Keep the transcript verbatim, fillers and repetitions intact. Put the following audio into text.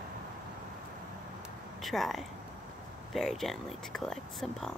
Try very gently to collect some pollen.